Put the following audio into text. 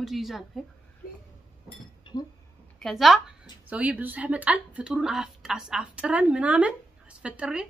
ይዛ ነው። ከዛ ሰውዬ ብዙ ያመጣል። ፍጡሩን አፍጥረን ምናምን አስፈጥሬ።